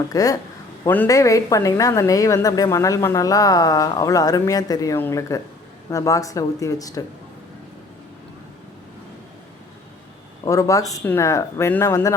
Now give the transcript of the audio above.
நமக்கு one day wait பண்ணிங்கன்னா அந்த நெய் வந்து அப்படியே மணல் மணலாக அவ்வளோ அருமையாக தெரியும் உங்களுக்கு. அந்த பாக்ஸில் ஊற்றி வச்சுட்டு ஒரு பாக்ஸ் வெண்ணெய் வந்து.